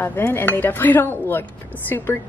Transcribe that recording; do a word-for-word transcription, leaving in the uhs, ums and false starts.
Oven, and they definitely don't look super